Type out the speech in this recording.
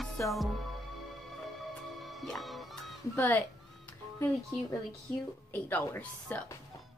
So yeah, but really cute, really cute. $8. So.